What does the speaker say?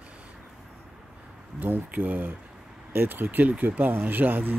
Donc être quelque part un jardinier.